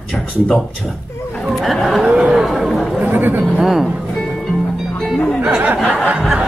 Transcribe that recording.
Jackson Doctor.